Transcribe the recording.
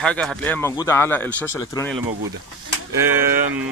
حاجة هتلاقيها موجودة على الشاشة الإلكترونية اللي موجودة.